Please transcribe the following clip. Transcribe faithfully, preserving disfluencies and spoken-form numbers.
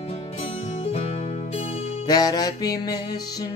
That I'd be missing.